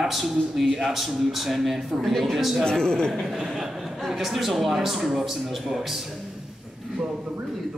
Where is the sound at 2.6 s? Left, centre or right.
Centre.